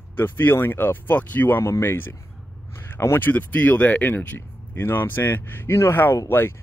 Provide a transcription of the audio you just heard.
The feeling of fuck you, I'm amazing. I want you to feel that energy. You know what I'm saying? You know how like